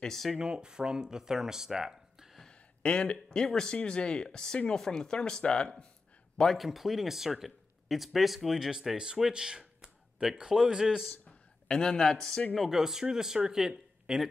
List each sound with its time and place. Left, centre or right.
0.0 s speech: centre
0.4 s speech: centre
2.8 s a man's voice: left
3.4 s speech: centre
6.5 s speech: centre
11.2 s speech: left
12.5 s speech: centre